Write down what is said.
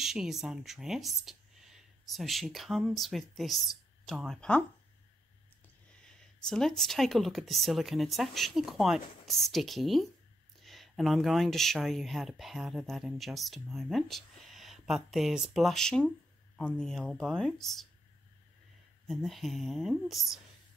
She is undressed, so she comes with this diaper. So let's take a look at the silicone. It's actually quite sticky, and I'm going to show you how to powder that in just a moment. But there's blushing on the elbows and the hands.